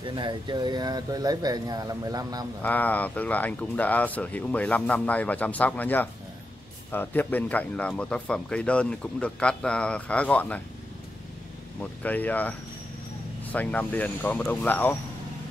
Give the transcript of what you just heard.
Cái này chơi tôi lấy về nhà là 15 năm rồi. À, tức là anh cũng đã sở hữu 15 năm nay và chăm sóc nó nhá. Tiếp bên cạnh là một tác phẩm cây đơn cũng được cắt khá gọn này. Một cây sanh Nam Điền có một ông lão.